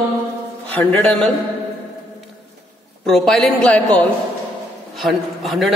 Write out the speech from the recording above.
100 ml, propylene glycol 100.